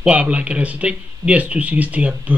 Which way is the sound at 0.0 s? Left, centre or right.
Right.